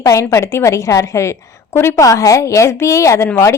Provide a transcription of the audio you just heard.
பயன்படுத்தி வருகிறார்கள். குறிப்பாக SBI அதன்.